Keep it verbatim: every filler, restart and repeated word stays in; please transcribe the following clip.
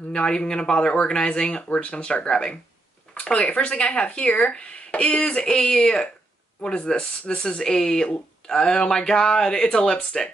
Not even gonna bother organizing. We're just gonna start grabbing. Okay, first thing I have here is a, what is this? This is a, oh my God, it's a lipstick.